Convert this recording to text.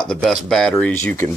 The best batteries you can